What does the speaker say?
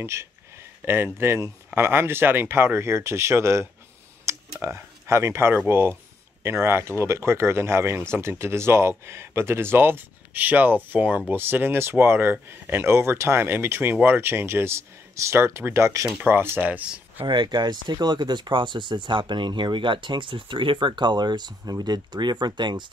And then I'm just adding powder here to show the having powder will interact a little bit quicker than having something to dissolve. But the dissolved shell form will sit in this water, and over time, in between water changes, start the reduction process. All right guys, take a look at this process that's happening here. We got tanks of three different colors, and we did three different things.